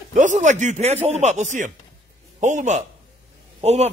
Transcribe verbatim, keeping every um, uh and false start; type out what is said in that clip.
Those look like dude pants. Hold them up. Let's see them. Hold them up. Hold them up.